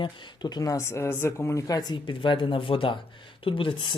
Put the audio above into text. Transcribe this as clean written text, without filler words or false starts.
Тут у нас з комунікації підведена вода. Тут буде.